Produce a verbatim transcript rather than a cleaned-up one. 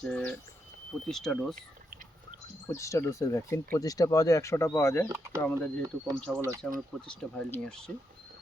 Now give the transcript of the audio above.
যে পঁচিশটা ডোজ, পঁচিশটা ডোজের ভ্যাকসিন, পঁচিশটা পাওয়া যায়, একশোটা পাওয়া যায়। তো আমাদের যেহেতু কম ছাগল আছে, আমরা পঁচিশটা ভাইল নিয়ে আসছি।